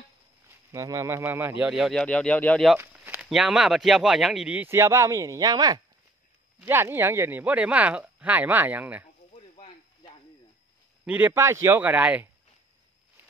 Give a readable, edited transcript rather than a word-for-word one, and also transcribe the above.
มา มา มา มา มา เดี๋ยว เดี๋ยว ย่างมาบัดเทื่อพ้อหยังดีๆ เสียบ่าวมีนี่ ย่างมา ย่านอีหยังเดี๋ยวนี้ บ่ได้มาฮ้ายมาหยังนะ นี่เด้ปลาเขียวก็ได้